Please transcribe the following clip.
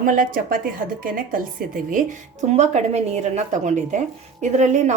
ನಾರ್ಮಲಾಗಿ ಚಪಾತಿ ಹದಕ್ಕೇ ಕಲಸಿದ್ದೀವಿ. ತುಂಬ ಕಡಿಮೆ ನೀರನ್ನು ತಗೊಂಡಿದೆ. ಇದರಲ್ಲಿ ನಾವು.